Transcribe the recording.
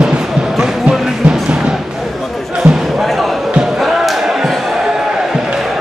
Top.